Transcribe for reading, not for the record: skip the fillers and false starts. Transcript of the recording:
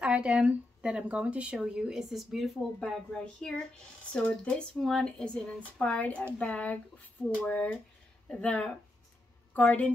Item that I'm going to show you is this beautiful bag right here. So this one is an inspired bag for the garden.